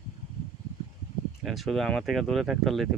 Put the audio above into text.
শুধু আমার থেকে দূরে থাকতে পারলেই।